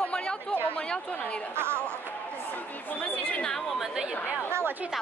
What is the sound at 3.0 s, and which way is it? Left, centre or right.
Speech, left.